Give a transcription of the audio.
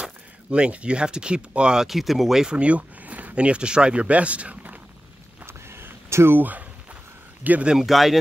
length. You have to keep them away from you, and you have to strive your best to give them guidance.